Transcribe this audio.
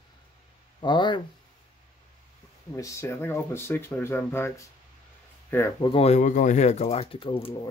All right. Let me see. I think I opened 6, maybe 7 packs. Here, we're going here. Galactic Overlord.